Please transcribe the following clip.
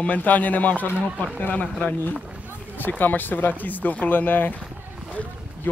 Momentálně nemám žádného partnera na hraní. Čekám, až se vrátí z dovolené.